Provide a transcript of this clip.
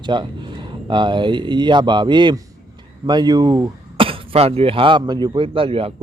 ရပါပြီ။ မန်ယူ fan တွေဟာမန်ယူပရိသတ်တွေဟာ။